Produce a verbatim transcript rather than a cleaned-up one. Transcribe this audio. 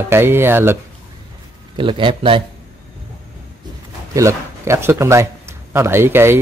Cái lực cái lực ép đây, cái lực, cái áp suất trong đây nó đẩy cái.